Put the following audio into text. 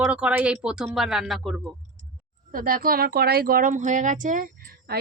বড় কড়াই এই প্রথমবার রান্না করব। তো দেখো আমার কড়াই গরম হয়ে গেছে। আর